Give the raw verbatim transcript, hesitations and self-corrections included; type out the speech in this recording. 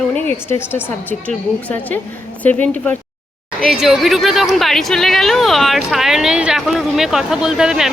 অনেক extra extra সাবজেক্টের books আছে, সেভেন্টি পার্সেন্ট। এই যে অভিরূপরা তখন বাড়ি চলে গেল, আর সায়নের এখনও রুমে কথা বলতে হবে ম্যাম।